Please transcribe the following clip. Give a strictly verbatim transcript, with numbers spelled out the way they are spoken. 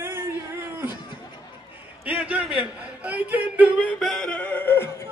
You. Yeah, Jeremy, I can do it better.